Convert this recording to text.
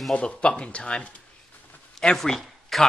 Motherfucking time. Every.